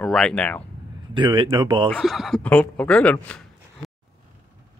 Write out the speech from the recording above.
Right now. Do it, no balls. Okay then.